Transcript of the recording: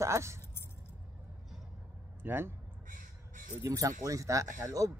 Taas. Yan. Pwede mo siyang kunin sa loob.